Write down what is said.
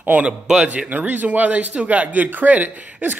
on a budget. And the reason why they still got good credit is